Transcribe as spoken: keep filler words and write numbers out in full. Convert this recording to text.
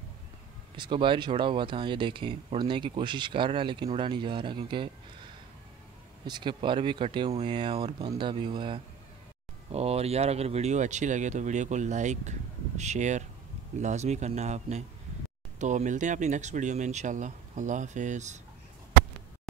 इसको बाहर छोड़ा हुआ था, ये देखें उड़ने की कोशिश कर रहा है लेकिन उड़ा नहीं जा रहा क्योंकि इसके पर भी कटे हुए हैं और बांधा भी हुआ है। और यार अगर वीडियो अच्छी लगे तो वीडियो को लाइक शेयर लाजमी करना है आपने। तो मिलते हैं अपनी नेक्स्ट वीडियो में इंशाअल्लाह। अल्लाह हाफिज़।